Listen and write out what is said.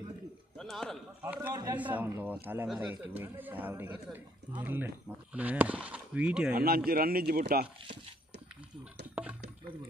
ತಲೆ ಮರ. ವಿಡಿಯೋ. ಅಣ್ಣ ಅಂಚಿ ರನ್ ಇಜ್ಜಿ ಬುಟ್ಟ.